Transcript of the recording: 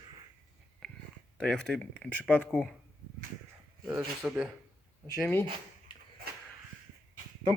Tak jak w tym przypadku leży sobie na ziemi. Tą